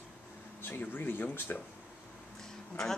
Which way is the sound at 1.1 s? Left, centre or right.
Left.